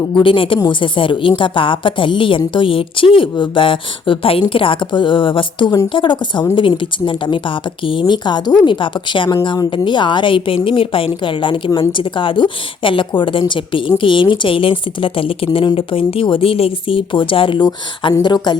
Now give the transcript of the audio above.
గుడినైతే మూసేశారు. ఇంకా పాప తల్లి ఎంతో ఏడ్చి పైనకి వస్తూ ఉంటే అక్కడ ఒక సౌండ్ వినిపించిందంట. మీ పాపకి ఏమీ కాదు, మీ పాప క్షేమంగా ఉంటుంది, 6 అయిపోయింది, మీరు పైనకి వెళ్ళడానికి మంచిది కాదు, వెళ్ళకూడదని చెప్పి. ఇంకా ఏమీ చేయలేని స్థితిలో తల్లి కింద నుండిపోయింది. ఉదయం లెగిసి పూజారులు అందరూ కలిసి.